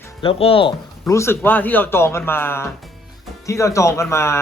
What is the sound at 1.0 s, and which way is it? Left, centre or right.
Speech, centre.